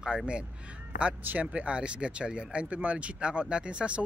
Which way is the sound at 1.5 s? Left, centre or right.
Right.